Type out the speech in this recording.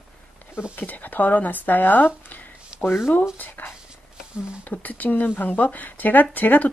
이렇게 제가 덜어놨어요. 이걸로 제가 도트 찍는 방법, 제가 도트